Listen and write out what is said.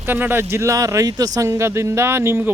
ಕನ್ನಡ ಜಿಲ್ಲಾ ರೈತ ಸಂಘದಿಂದ ನಿಮ್ಗೆ.